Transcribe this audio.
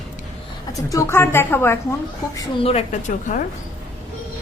আচ্ছা, চোখার দেখাবো এখন, খুব সুন্দর একটা চোখার।